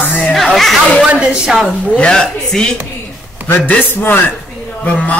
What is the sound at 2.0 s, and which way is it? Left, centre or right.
Speech, centre.